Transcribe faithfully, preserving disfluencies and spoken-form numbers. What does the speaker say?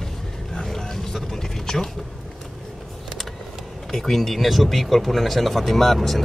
allo Stato Pontificio, e quindi nel suo piccolo, pur non essendo fatto in marmo, essendo